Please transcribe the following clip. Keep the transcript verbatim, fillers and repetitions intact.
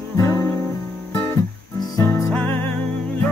Surrender. Sometimes.